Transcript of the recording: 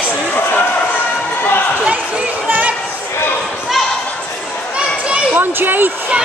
Go on, Jake.